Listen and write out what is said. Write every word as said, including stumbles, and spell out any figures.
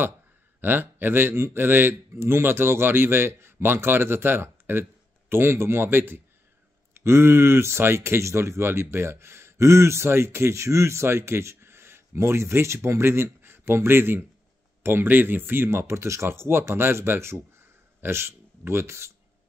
Ë? Edhe edhe numrat e llogarive bankare të tëra, edhe të humbë muhabeti. Y, sa i keq doli ky Alibeaj. Y, sa i keq, y, sa i keq. Mori vesh që po mbledhin, po mbledhin, po mbledhin firma për të shkarkuar, prandaj është bërë kështu. Është duhet.